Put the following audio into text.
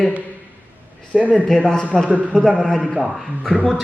세멘트에다 아스팔트 포장을 하니까 그리고.